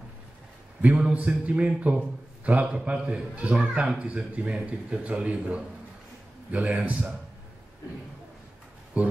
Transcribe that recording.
Vivono un sentimento, tra l'altro a parte ci sono tanti sentimenti dentro al libro, violenza,